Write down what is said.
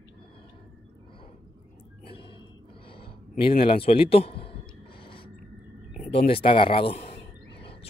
Miren el anzuelito, donde está agarrado.